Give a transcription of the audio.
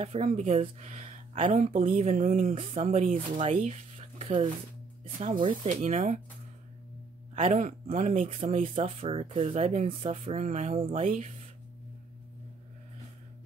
For them, because I don't believe in ruining somebody's life, because it's not worth it, you know? I don't want to make somebody suffer, because I've been suffering my whole life.